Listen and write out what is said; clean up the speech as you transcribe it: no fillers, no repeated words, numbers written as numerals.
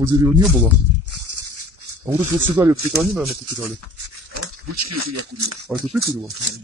Дерева не было. А вот эти вот сигаретки, это они, наверное, покидали? Бычки это я курил. А это ты курила?